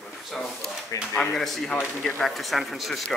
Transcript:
So I'm gonna see how I can get back to San Francisco.